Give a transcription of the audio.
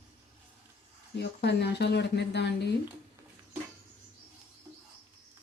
ఈ ఒక 10 నిమిషాలు ఉడకనిద్దామండి.